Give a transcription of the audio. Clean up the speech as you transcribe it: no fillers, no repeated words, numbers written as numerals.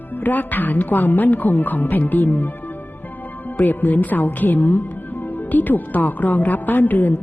รากฐานความมั่นคงของแผ่นดิน เปรียบเหมือนเสาเข็ม ที่ถูกตอกรองรับบ้านเรือน